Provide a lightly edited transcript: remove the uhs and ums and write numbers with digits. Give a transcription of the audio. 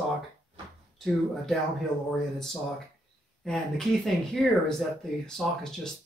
Sock to a downhill oriented sock. And the key thing here is that the sock is just